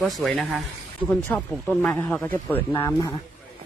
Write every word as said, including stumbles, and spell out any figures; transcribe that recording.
ก็สวยนะคะทุกคนชอบปลูกต้นไม้นะคะเราก็จะเปิดน้ำนะคะ